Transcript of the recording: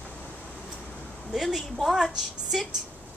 Lily, watch. Sit.